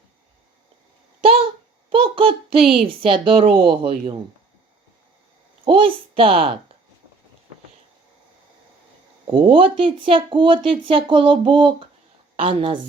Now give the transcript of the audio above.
Та покотився дорогою. Ось так. Котиться, котиться колобок, а на